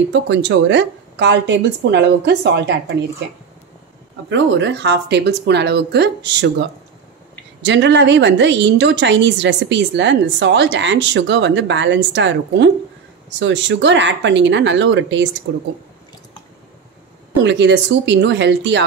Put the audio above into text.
இப்போ கொஞ்சம் ஒரு 1/4 டேபிள் ஸ்பூன் அளவுக்கு சால்ட் ஆட் பண்ணியிருக்கேன். அப்புறம் ஒரு 1/2 டேபிள் ஸ்பூன் அளவுக்கு சுகர். ஜென்ரலாகவே வந்து இண்டோ சைனீஸ் ரெசிபீஸில் இந்த salt and sugar வந்து பேலன்ஸ்டாக இருக்கும். So sugar add பண்ணிங்கன்னா நல்ல ஒரு டேஸ்ட் கொடுக்கும். உங்களுக்கு இந்த சூப் இன்னும் ஹெல்த்தி.